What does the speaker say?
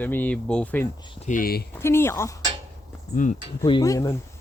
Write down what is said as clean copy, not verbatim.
จะมี bullfinch ที่ ที่นี่เหรอ อืมผู้หญิงนั่น